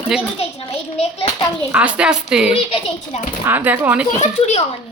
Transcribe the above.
আমি চেয়েছিলাম এই নেকলেসটা, আমি চেয়েছিলাম। আস্তে আস্তে। চুড়িটা চেয়েছিলাম। আর দেখো অনেক কিছু। তোমার চুড়ি আমার।